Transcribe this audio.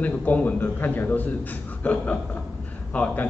那个公文的看起来都是，好，感。